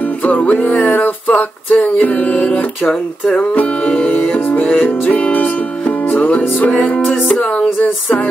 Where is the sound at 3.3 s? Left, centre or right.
Left.